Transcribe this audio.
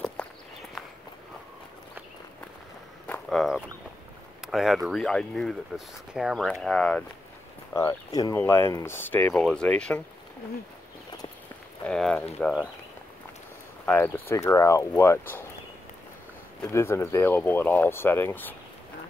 I had to I knew that this camera had in-lens stabilization, and I had to figure out what it isn't available at all settings.